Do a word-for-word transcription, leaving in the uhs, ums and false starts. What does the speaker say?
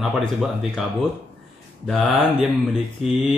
Kenapa disebut anti kabut? Dan dia memiliki